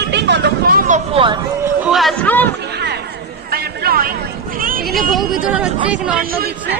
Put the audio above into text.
On the form of one who has no hands by employing three এখানে ভোগ বিতরণ হচ্ছে, এখানে অন্ন দিচ্ছে।